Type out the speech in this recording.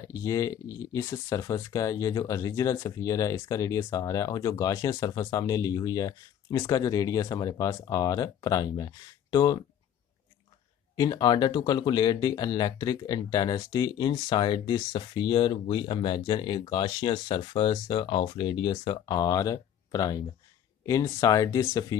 ये इस सरफेस का ये जो ओरिजिनल स्फीयर है इसका रेडियस are है और जो गाशियन सरफेस हमने ली हुई है इसका जो रेडियस हमारे पास are prime है। तो in order to calculate the electric intensity inside the sphere, we imagine a Gaussian surface of radius r prime. Inside the sphere.